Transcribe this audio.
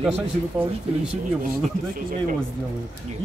Кошачьего наполнителя еще не было, но дай-ка я его сделаю.